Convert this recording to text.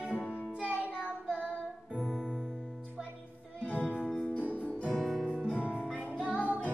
Day number 23. I know.